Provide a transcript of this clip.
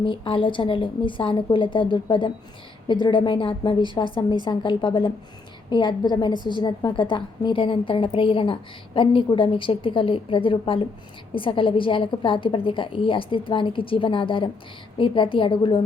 మీ ఆలోచనలు, మీ సానుకూలత దృక్పథం, మీ దృఢమైన ఆత్మవిశ్వాసం, మీ సంకల్ప బలం, మీ అద్భుతమైన సృజనాత్మకత, మీ నిరంతర ప్రేరణ ఇవన్నీ కూడా మీకు శక్తి కలి ప్రతిరూపాలు. మీ సకల విజయాలకు ప్రాతిపదిక, ఈ అస్తిత్వానికి జీవనాధారం. మీ ప్రతి అడుగులోనూ.